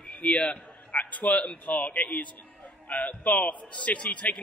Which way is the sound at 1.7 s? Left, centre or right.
Left.